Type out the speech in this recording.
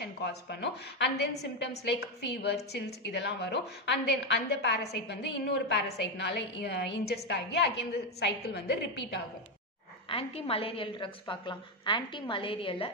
Cos பண்ணும். And then symptoms like fever, chills இதெல்லாம் வரும். அண்ட் then அந்த பேரசைட் வந்து இன்னொரு பேரசைட்னால இன்ஜெஸ்ட் ஆகி அகேன் இந்த சைக்கிள் வந்து ரிப்பீட் ஆகும். Anti malarial drugs பார்க்கலாம். ஆன்டி மலேரியலில்